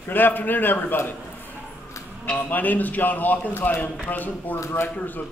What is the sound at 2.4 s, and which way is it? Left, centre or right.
A man's voice, left.